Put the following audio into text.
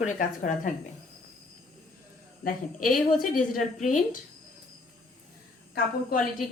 করে কাজ করা থাকবে। দেখেন, এই হচ্ছে ডিজিটাল প্রিন্ট, কাপড় কোয়ালিটি।